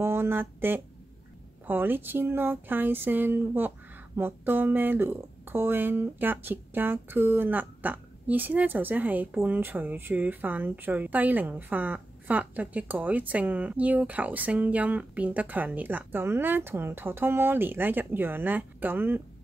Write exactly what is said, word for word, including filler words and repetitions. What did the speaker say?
伴って法律の改正を求める聲が強くなった。意思呢，就即係伴隨住犯罪低齡化，法律嘅改正要求聲音變得強烈啦。咁呢，同托托摩尼呢一樣呢。咁。